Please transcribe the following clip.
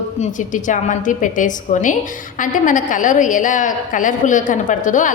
చిట్టి చామంతి పెట్టేసుకొని, అంటే మన కలరు ఎలా కలర్ఫుల్గా కనపడుతుందో.